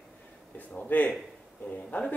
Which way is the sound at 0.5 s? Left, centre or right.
Left.